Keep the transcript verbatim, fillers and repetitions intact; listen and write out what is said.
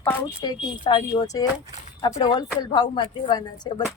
Pouch packing સાડીઓ છે, આપણે હોલસેલ ભાવમાં જ દેવાના છે.